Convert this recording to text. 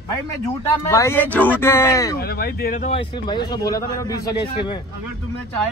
भाई मैं झूठा, मैं भाई ये झूठ है। अरे भाई दे रहा था आइसक्रीम भाई, उसने बोला था मेरा 20 वाली आइसक्रीम है। अगर तुम्हें चाहे।